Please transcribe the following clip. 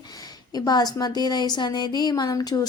ఈ బాస్మతి రైస్ అనేది మనం.